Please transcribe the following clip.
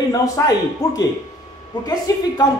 Não sair. Por quê? Porque se ficar um